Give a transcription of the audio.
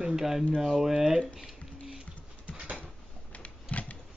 Think I know it.